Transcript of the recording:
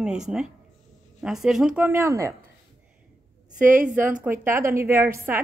Mês, né? Nasceram junto com a minha neta. 6 anos, coitado, aniversário.